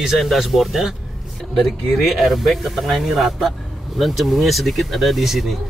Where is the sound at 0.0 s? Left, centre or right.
Centre.